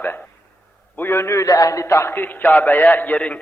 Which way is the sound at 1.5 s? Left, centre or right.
Left.